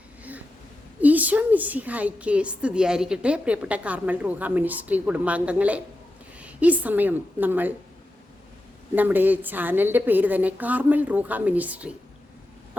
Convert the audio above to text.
ഈശോ മിശിഹായ്ക്ക് സ്തുതിയായിരിക്കട്ടെ. പ്രിയപ്പെട്ട കാർമൽ റൂഹ മിനിസ്ട്രി കുടുംബാംഗങ്ങളെ, ഈ സമയം നമ്മൾ നമ്മുടെ ചാനലിന്റെ പേര് തന്നെ കാർമൽ റൂഹ മിനിസ്ട്രി.